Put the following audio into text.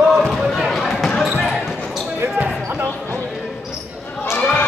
I know.